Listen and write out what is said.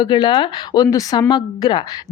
ಒಂದು ಸಮಗ್ರ.